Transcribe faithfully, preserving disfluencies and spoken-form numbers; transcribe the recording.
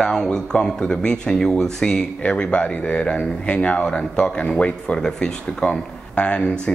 Town will come to the beach and you will see everybody there and hang out and talk and wait for the fish to come. And since